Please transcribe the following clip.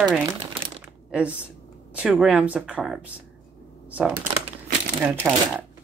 Serving is 2 grams of carbs. So I'm going to try that.